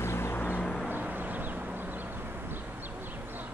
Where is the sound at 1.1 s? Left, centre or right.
Right.